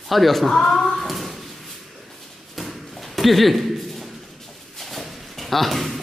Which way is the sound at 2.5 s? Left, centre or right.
Centre.